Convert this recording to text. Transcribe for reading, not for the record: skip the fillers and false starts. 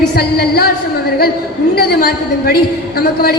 ஸல்லல்லாஹு அலைஹி வஸல்லம் அவர்கள் உன்னத மார்க்கத்தின்படி நமக்கு வழி.